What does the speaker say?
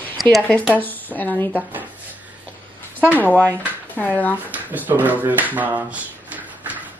Y la cesta es enanita. Está muy guay, la verdad. Esto veo que es más.